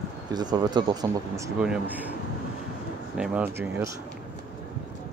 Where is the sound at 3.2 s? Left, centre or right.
Centre.